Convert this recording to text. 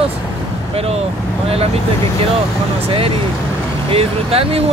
Pero con el ámbito de que quiero conocer y disfrutar mi.